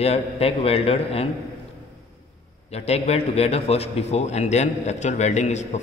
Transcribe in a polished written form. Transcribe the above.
They are tack welded and they are tack weld together first before, and then actual welding is performed.